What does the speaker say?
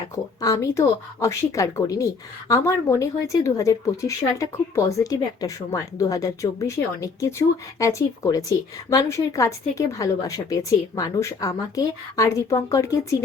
দেখো, আমি তো অস্বীকার করিনি। আমার মনে হয়েছে 2025 সালটা খুব পজিটিভ একটা সময়। 2024-এ অনেক কিছু অ্যাচিভ করেছি, মানুষের কাছ থেকে ভালোবাসা পেয়েছি, মানুষ আমাকে আর দীপঙ্করকে চিনে।